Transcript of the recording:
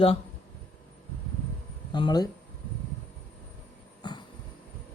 ഇതാ നമ്മൾ.